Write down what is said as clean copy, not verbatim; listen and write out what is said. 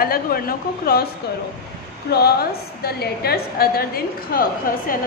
अलग वर्णों को क्रॉस करो। Cross the letters other than ख, ख से अलग।